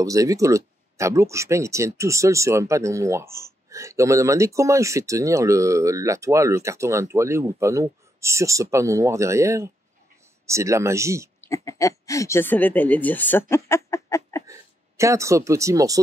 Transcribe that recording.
Vous avez vu que le tableau que je peins, il tient tout seul sur un panneau noir. Et on m'a demandé comment je fais tenir la toile, le carton entoilé ou le panneau sur ce panneau noir derrière. C'est de la magie. Je savais que t'allais dire ça. 4 petits morceaux.